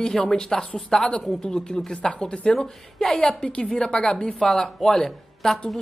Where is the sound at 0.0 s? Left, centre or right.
Centre.